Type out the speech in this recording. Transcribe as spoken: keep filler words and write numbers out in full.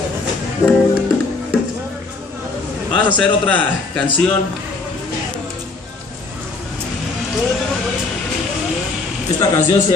Vamos a hacer otra canción. Esta canción se